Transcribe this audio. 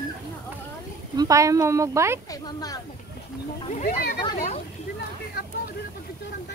Ang paya mo magbike? Hindi na.